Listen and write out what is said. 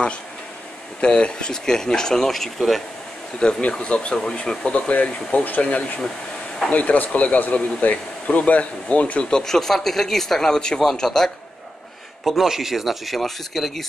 Masz te wszystkie nieszczelności, które tutaj w miechu zaobserwowaliśmy, podoklejaliśmy, pouszczelnialiśmy. No i teraz kolega zrobił tutaj próbę, włączył to przy otwartych registrach nawet się włącza, tak? Podnosi się, znaczy się, masz wszystkie registry.